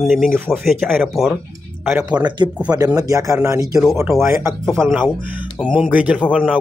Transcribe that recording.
Ne mi ngi foofee ci aéroport. Aéroport nag, képp ku fa dem nag, yaakaar naa ni jëloo oto, waaye ak fafal naaw moom ngay jël, fafal naaw.